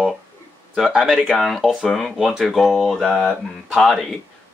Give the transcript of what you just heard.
The American often want to go the party.